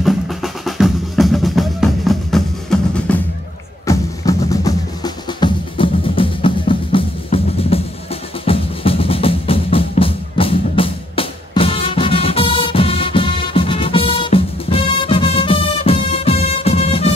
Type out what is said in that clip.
(no speech)